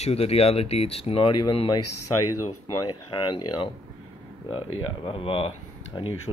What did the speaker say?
You the reality, it's not even my size of my hand, you know. Yeah, I have unusual.